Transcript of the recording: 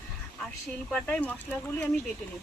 আর শিলপাটায় মশলাগুলি আমি বেটে নেব।